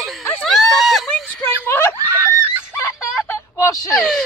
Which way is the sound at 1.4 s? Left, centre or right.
Left.